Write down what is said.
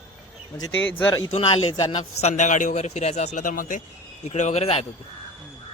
म्हणजे ते जर इथून आले, त्यांना संध्याकाळी वगैरे फिरायचं असलं तर मग ते इकडे वगैरे जात होते.